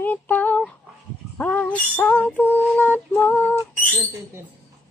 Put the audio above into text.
Itaw ang isang tulad mo.